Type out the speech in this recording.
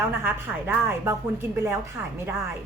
นะคะ ถ่ายได้ บางคนกินไปแล้วถ่ายไม่ได้